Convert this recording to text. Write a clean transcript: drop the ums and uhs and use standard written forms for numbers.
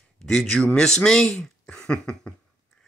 Did you miss me?